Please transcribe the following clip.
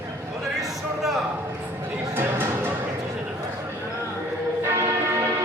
তোদের ঈশ্বরদা এই শ্যাম সুন্দরকে চেনে না।